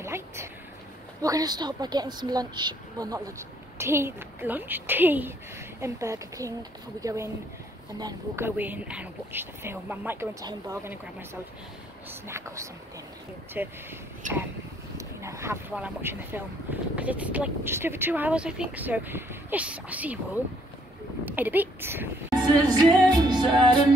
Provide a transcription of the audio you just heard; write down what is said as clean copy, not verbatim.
Light. We're going to start by getting some lunch, well not lunch, tea, lunch, tea in Burger King before we go in, and then we'll go in and watch the film. I might go into Home Bargain and grab myself a snack or something to you know, have while I'm watching the film, because it's like just over 2 hours I think. So yes, I'll see you all in a bit.